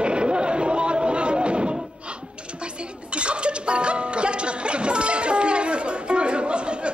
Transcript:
Çocuklar seyretmesin. Kap çocukları kap. Gel çocuklar. Gel.